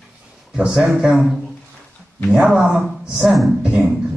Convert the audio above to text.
Piosenkę Miałam sen piękny.